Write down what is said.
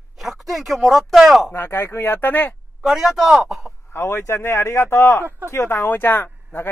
100点今日もらったよ。中居君やったね。ありがとう。葵ちゃんね、ありがとう。きよたん、葵ちゃん。中